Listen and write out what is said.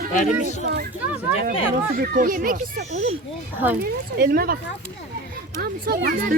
Erimiş. Sıcak da. Nasıl bir koşma? Yemek istiyorum oğlum. Elime bak.